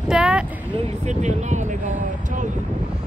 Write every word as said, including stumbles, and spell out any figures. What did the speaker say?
That. You know, you sit there long, they gonna tell you.